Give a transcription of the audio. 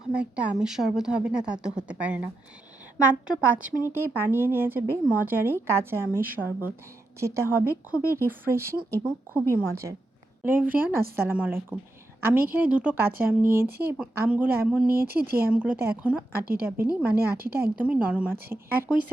একটা আমের শরবত হবে না তা তো হতে পারে না। মাত্র 5 মিনিটেই বানিয়ে নেওয়া যাবে মজার এই কাঁচা আমের শরবত, যেটা হবে খুবই রিফ্রেশিং এবং খুবই মজার। হ্যালো এভরিওয়ান, আসসালামু আলাইকুম। আমি এখানে দুটো কাঁচা আম নিয়েছি এবং আমগুলো এমন নিয়েছি যে আমগুলোতে এখনও আটি ডাবেনি, মানে আটিটা একদমই নরম আছে। একই।